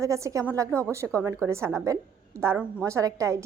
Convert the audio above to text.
কাছে কেমন লাগলো অবশ্যই কমেন্ট করে জানাবেন। দারুণ মজার একটা আইডিয়া।